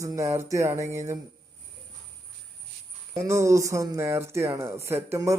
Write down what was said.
നേരത്തെ ആണെങ്കിലും 3 ദിവസം നേരത്തെയാണ്. സെപ്റ്റംബർ.